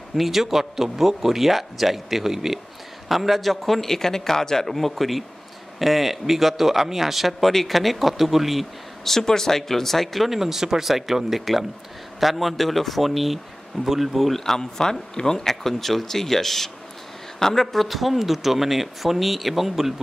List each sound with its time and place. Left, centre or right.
0.1 s a man's voice: centre
9.0 s a man's voice: centre
10.2 s speech: centre
14.3 s a man's voice: centre
14.6 s speech: left
15.4 s a man's voice: centre
17.7 s speech: centre